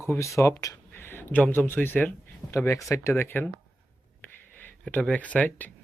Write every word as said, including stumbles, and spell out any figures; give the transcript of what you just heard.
খুবই সফট জমজম সুইসের। এটা ব্যাক সাইডটা দেখেন, এটা ব্যাক সাইড।